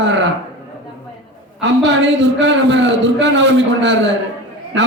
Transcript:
கொண்டாடுறான். Ambani Durga Navami கொண்டாடுறாரு.